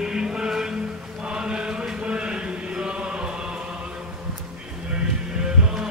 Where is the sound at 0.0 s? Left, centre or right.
Centre.